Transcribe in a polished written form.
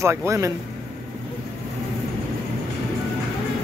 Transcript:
Like lemon.